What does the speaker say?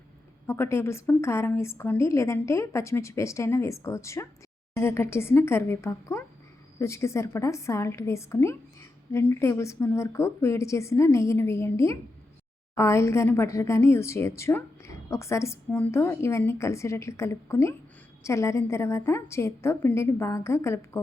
1 table spoon కారం వేసుకోండి, లేదంటే పచ్చిమిర్చి పేస్ట్ అయినా వేసుకోవచ్చు. అలాగే కట్ చేసిన కరివేపాకు, రుచికి సరిపడా సాల్ట్ వేసుకుని 2 టేబుల్ స్పూన్ వరకు వేడి చేసిన నెయ్యిని వేయండి. ఆయిల్ కానీ బటర్ కానీ యూజ్ చేయొచ్చు. ఒకసారి స్పూన్తో ఇవన్నీ కలిసేటట్లు కలుపుకుని చల్లారిన తర్వాత చేత్తో పిండిని బాగా కలుపుకోవాలి.